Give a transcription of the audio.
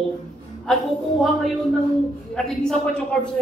At kukuha ngayon ng, at hindi sapat yung carbs na.